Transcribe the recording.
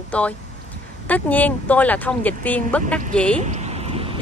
Tôi. Tất nhiên, tôi là thông dịch viên bất đắc dĩ.